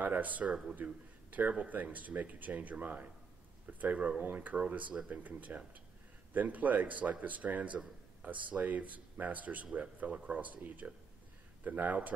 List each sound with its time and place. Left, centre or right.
0.0 s a man's voice: right